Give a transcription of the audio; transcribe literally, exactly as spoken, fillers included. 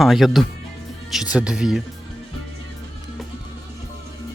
А, я думаю, чи це дві?